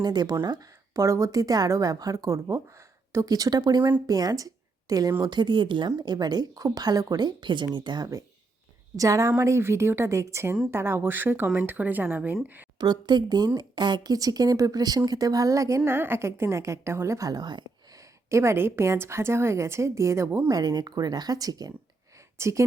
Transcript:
দেব না, পরবর্তীতে আরও ব্যবহার করব। তো কিছুটা পরিমাণ পেঁয়াজ তেলের মধ্যে দিয়ে দিলাম। এবারে খুব ভালো করে ভেজে নিতে হবে। যারা আমার এই ভিডিওটা দেখছেন তারা অবশ্যই কমেন্ট করে জানাবেন, প্রত্যেক দিন একই চিকেনের প্রিপারেশন খেতে ভাল লাগে না এক এক দিন এক একটা হলে ভালো হয়। এবারে পেঁয়াজ ভাজা হয়ে গেছে, দিয়ে দেবো ম্যারিনেট করে রাখা চিকেন। চিকেন।